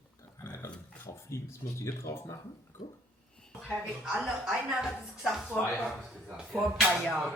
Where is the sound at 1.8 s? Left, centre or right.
Left.